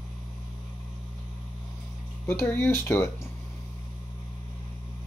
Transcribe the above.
But they're used to it.